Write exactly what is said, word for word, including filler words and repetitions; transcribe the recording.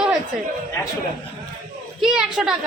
হয়েছে? একশো টাকা। কি একশো টাকা?